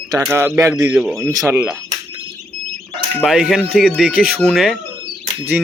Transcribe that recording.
টাকা ব্যাক দিয়ে দেবো ইনশাল্লাহ। বা এখান থেকে দেখে শুনে।